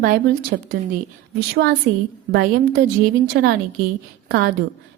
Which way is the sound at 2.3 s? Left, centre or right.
Right.